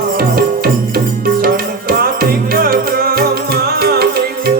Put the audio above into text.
સનકાદિક બ્રહ્માદિક.